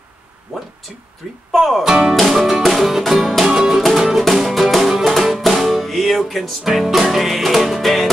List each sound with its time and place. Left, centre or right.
1.5 s speech: centre
1.9 s speech: centre
2.1 s speech: centre
2.6 s music: centre